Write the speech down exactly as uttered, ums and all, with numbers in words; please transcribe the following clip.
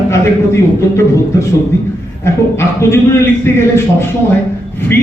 কাজের প্রতি অত্যন্ত ভক্ত শ্রদ্ধি। এখন আত্মজীবনী লিখতে গেলে সবসময়।